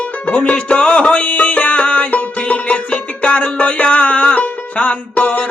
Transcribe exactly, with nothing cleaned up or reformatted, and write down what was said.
ভূমিষ্ঠ হইয়া উঠিলে চিৎকার লইয়া শান্ত।